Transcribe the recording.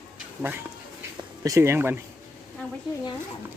ไปซื้อหยังบัดนี้ เอาไปซื้อหยัง?